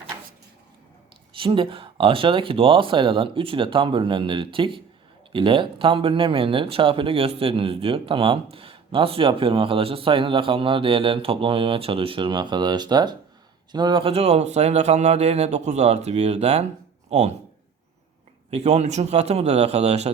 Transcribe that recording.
Şimdi aşağıdaki doğal sayılardan 3 ile tam bölünenleri tik ile tam bölünemeyenleri çarpı ile gösteriniz diyor. Tamam. Nasıl yapıyorum arkadaşlar? Sayının rakamlar değerlerini toplamaya çalışıyorum arkadaşlar. Şimdi buraya bakacak olalım. Sayının rakamlar değeri ne? 9 artı 1'den 10. Peki 10 3'ün katı mıdır arkadaşlar?